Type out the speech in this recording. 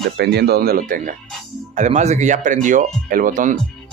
dependiendo de dónde lo tenga. Además de que ya prendió el botón.